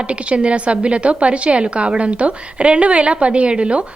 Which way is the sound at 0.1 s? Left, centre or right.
Right.